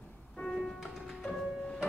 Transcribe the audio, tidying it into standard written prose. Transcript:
(no speech)